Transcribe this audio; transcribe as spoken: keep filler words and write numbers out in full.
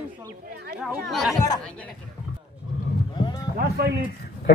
Last five minutes.